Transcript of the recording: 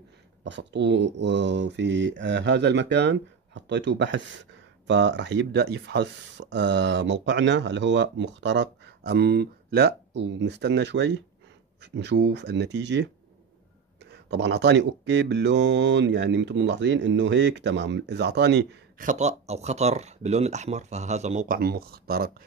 لصقتوه في هذا المكان، حطيته بحث، فراح يبدأ يفحص موقعنا هل هو مخترق أم لا. ونستنى شوي نشوف النتيجة. طبعا أعطاني okay باللون، يعني مثل ما ملاحظين انه هيك تمام. إذا أعطاني خطأ أو خطر باللون الأحمر فهذا الموقع مخترق.